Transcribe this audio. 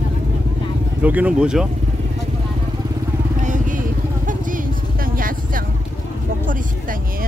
여기는 뭐죠? 여기 현지인 식당, 야시장, 먹거리 식당이에요.